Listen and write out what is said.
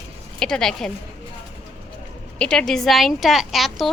এটা দেখেন, এটা ডিজাইনটা এত